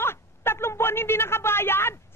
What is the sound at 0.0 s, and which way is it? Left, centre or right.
Speech, left.